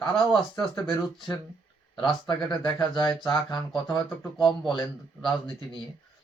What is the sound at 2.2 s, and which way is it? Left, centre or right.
Speech, centre.